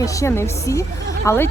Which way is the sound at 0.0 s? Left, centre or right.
Centre.